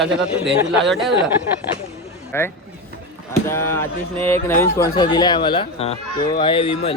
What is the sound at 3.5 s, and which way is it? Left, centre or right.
Speech, centre.